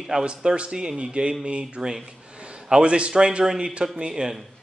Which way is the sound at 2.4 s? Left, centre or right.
Right.